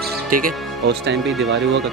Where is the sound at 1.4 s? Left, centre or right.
Right.